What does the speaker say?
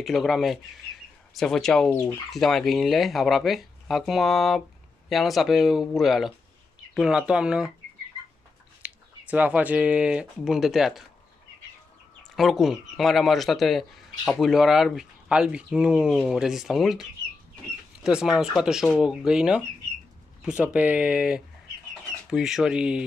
Kg se făceau mai găinile aproape. Acum i-am lăsat pe uruială. Până la toamnă se va face bun de tăiat. Oricum, marea majoritate a puilor albi nu rezistă mult. Trebuie să mai scoată și o găină pusă pe puișorii.